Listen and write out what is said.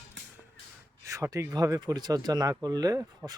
সঠিকভাবে পরিচর্যা না করলে ফসল।